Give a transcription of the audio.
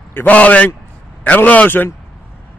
Evolving. Evolution.